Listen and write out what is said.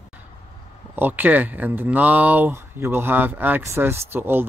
Okay, and now you will have access to all